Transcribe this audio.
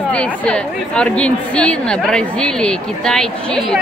Здесь Аргентина, Бразилия, Китай, Чили.